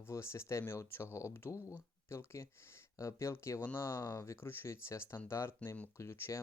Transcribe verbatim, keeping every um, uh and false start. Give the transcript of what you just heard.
В системі цього обдуву пілки, пілки вона викручується стандартним ключем.